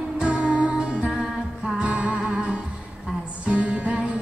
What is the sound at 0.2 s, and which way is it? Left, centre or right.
Music, centre.